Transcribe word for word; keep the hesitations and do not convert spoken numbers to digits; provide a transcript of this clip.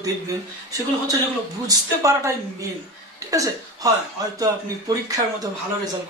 দেখবেন, সেগুলো হচ্ছে যেগুলো বুঝতে পারাটাই মেন, ঠিক আছে? হয় হয়তো আপনি পরীক্ষার মধ্যে ভালো রেজাল্ট।